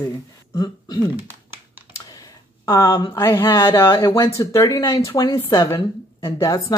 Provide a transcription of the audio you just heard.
I had, it went to 39.27, and that's not.